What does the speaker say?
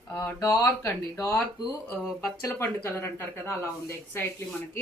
Dark అండి, dark బచ్చల పండు colour అంటారు కదా, అలా ఉంది ఎగ్జాక్ట్లీ మనకి.